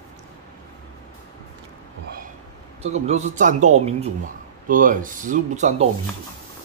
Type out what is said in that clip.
哇，这根本就是战斗民族嘛，对不对？食物战斗民族。